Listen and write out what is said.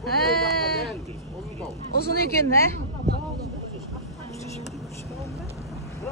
Ұзын екен, ә?